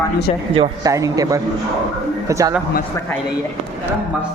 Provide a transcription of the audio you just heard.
છે જો dining table. તો ચાલો, મસ્ત ખાઈ લઈએ. ચાલો, મસ્ત.